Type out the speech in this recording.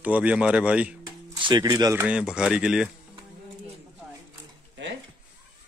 तो अभी हमारे भाई सेकड़ी डाल रहे हैं बखारी के लिए।